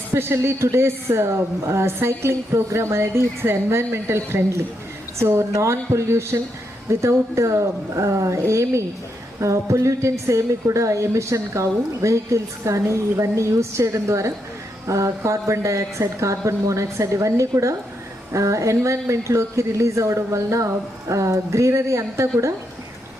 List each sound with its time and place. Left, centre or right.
0.1 s a woman's voice: right